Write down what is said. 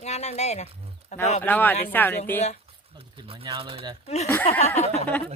งานนั่นได้นะ เราว่าแต่เช้านี่ติ เราจะขึ้นมายาวเลยเลย